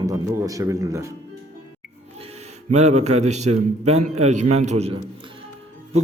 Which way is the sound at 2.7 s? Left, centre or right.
Right.